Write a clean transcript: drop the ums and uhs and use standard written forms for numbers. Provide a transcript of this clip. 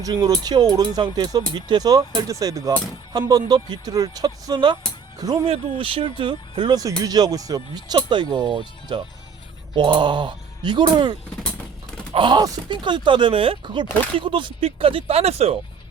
중으로 튀어오른 상태에서 밑에서 헬즈사이드가 한 번 더 비트를 쳤으나 그럼에도 shield 밸런스 유지하고 있어요. 미쳤다 이거 진짜. 와, 이거를 스핀까지 따내네. 그걸 버티고도 스핀까지 따냈어요.